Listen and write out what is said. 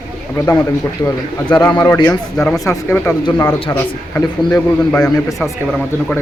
আপনারা দামাদামি করতে পারবেন। আর যারা আমার অডিয়েন্স, যারা আমার সাবস্ক্রাইবার, তাদের জন্য আরও ছাড় আছে। খালি ফোন দিয়ে বলবেন, ভাই আমি আপনার সাবস্ক্রাইবার, আমার জন্য কটা।